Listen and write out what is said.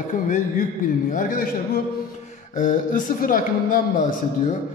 Akım ve yük biliniyor. Arkadaşlar bu I0 akımından bahsediyor.